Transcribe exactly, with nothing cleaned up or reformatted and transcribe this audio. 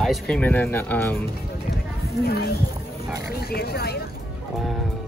Ice cream and then um. Mm-hmm. All right. Wow.